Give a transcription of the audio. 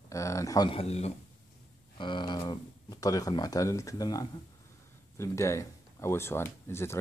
نحاول نحلله بالطريقة المعتادة اللي تكلمنا عنها في البداية. أول سؤال: is it.